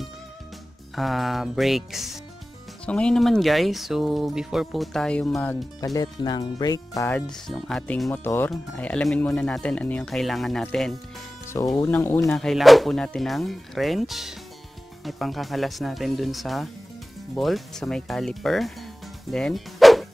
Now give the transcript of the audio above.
brakes. So ngayon naman guys, so before po tayo magpalit ng brake pads ng ating motor, ay alamin muna natin ano yung kailangan natin. So unang-una, kailangan po natin ng wrench. Ay pangkakalas natin dun sa bolt sa may caliper. Then